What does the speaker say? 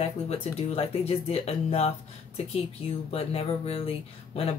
Exactly what to do. Like, they just did enough to keep you, but never really went